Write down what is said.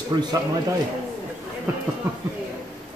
Spruce up my day.